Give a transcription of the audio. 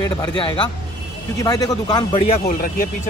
पेट भर जाएगा, क्योंकि भाई देखो दुकान बढ़िया खोल रखी है, पीछे।